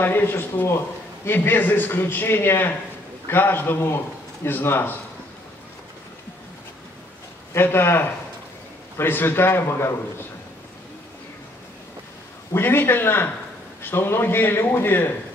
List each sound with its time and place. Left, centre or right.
0.0 s a man's voice: left
7.5 s a man's voice: left
12.5 s a man's voice: left